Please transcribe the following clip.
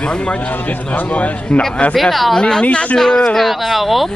Hangmatje. Nou, even niet zeuren. Camera op.